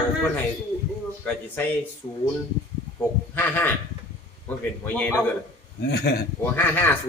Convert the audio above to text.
เพิ่นให้ ก็สิใส่ 0655 มันเป็นหวยใหญ่แล้วเกิน โอ้ 55